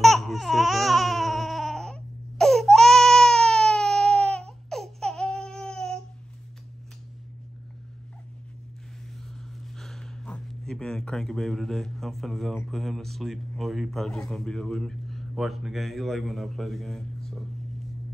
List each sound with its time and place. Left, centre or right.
0.0 s baby cry: centre
9.8 s speech: centre